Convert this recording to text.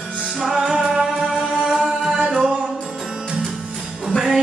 Smile on. When